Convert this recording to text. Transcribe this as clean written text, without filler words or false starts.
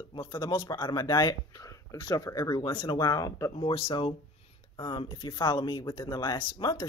for the most part, out of my diet, except for every once in a while, but more so if you follow me within the last month or